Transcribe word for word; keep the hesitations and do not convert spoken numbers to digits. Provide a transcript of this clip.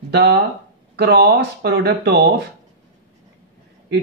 The cross product of